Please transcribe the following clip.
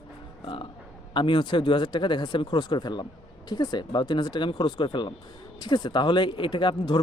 আমি হচ্ছে 2000 টাকা দেখা যাচ্ছে আমি খরচ করে ফেললাম, ঠিক আছে, বা 3000 টাকা আমি খরচ করে ফেললাম, ঠিক আছে। তাহলে এটাকে আপনি ধরবেন।